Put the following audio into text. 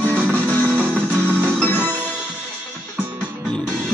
Yeah.